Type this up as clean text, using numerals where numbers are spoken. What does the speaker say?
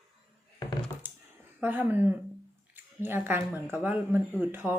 เพราะถ้ามัน มีอาการเหมือนกับว่ามันอืดท้อง